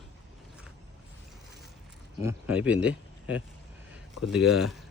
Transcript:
అయిపోయింది. కొద్దిగా.